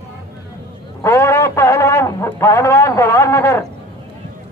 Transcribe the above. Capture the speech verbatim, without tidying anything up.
गौरव पहलवान पहलवान जवाहर नगर।